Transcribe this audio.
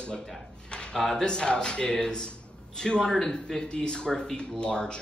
Looked at. This house is 250 square feet larger.